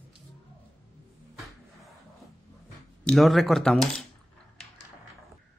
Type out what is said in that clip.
Lo recortamos.